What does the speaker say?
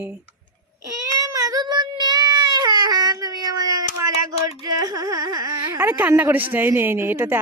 এ মাদুর নেই, তুমি আমার সাথে মজা করছো। আরে কান্না করিস না, এই নে, এই নে, এটাতে।